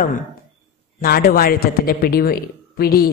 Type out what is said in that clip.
നാടുവാഴിത്തത്തിന്റെ പിടിയിൽ.